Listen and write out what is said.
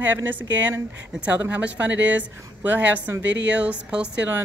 Having this again and tell them how much fun it is. We'll have some videos posted on.